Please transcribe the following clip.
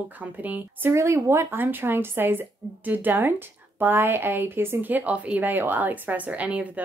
Company. So really what I'm trying to say is don't buy a piercing kit off eBay or AliExpress or any of